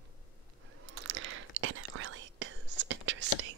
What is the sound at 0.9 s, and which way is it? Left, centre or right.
Whispering, right.